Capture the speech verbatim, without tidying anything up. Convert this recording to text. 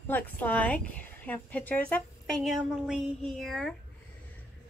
Looks like. We have pictures of family here.